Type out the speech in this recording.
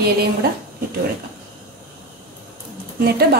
ഇലയും കൂടെ ഇട്ട് കൊടുക്കാം. എന്നിട്ട്.